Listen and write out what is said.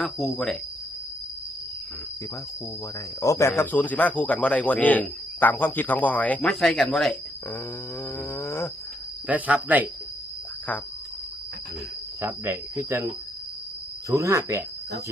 มาคู่บ่ได้ สิมาคู่บ่ได้ โอ้ 8 กับ 0 สิมาคู่กันบ่ได้งวดนี้ แม่น ตามความคิดของพ่อหอย มาใส่กันบ่ได้ เออ แต่สับได้ ครับ สับได้ คือจัง 058